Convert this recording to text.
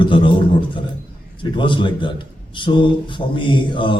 ಅವ್ರು ನೋಡ್ತಾರೆ. It was like that. So for me.